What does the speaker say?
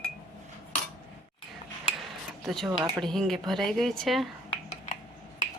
તો જો, આપણી હિંગે ભરાઈ ગઈ છે.